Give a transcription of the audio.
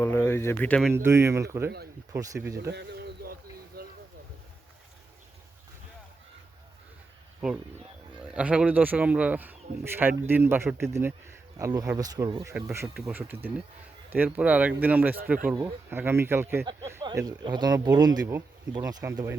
বলে ওই যে ভিটামিন 2 ml করে 4CP যেটা। আশা করি দর্শক আমরা 60 দিন 62 দিনে আলু হারভেস্ট করব, 60 62 65 দিনে। তো এরপরে আরেকদিন আমরা স্প্রে করব। আগামীকালকে এর হয়তো আমরা বোরন দিব, বোরন আজকে আনতে পারি।